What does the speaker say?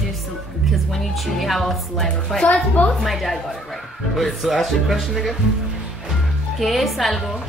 Because when you chew, you have all saliva. But So it's both? My dad got it right. Wait, so ask your question again? ¿Qué es algo?